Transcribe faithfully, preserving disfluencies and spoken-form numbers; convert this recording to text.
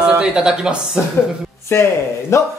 せていただきます。せーの。